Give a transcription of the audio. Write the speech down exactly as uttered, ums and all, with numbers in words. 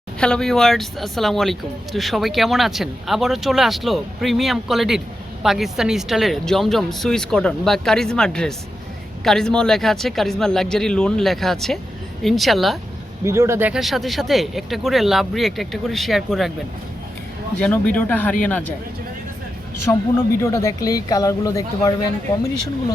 Hello viewers, আসসালামু আলাইকুম। তো সবাই কেমন আছেন? আবারও চলে আসলো প্রিমিয়াম কোয়ালিটির পাকিস্তানি স্টাইলের জমজম সুইস কটন বা কারিজমা ড্রেস। কারিজমাও লেখা আছে, charisma luxury loan লেখা আছে। ইনশাল্লাহ ভিডিওটা দেখার সাথে সাথে একটা করে লাভ রিয়েক্ট, একটা করে শেয়ার করে রাখবেন, যেন ভিডিওটা হারিয়ে না যায়। সম্পূর্ণ ভিডিওটা দেখলেই কালারগুলো দেখতে পারবেন, কম্বিনেশনগুলো।